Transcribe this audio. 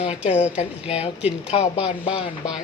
เจอกันอีกแล้วกินข้าวบ้านบ้าน by.